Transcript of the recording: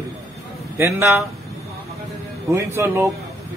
तेन्ना गोंयचो लोक.